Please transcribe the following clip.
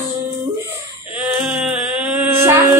Shahi.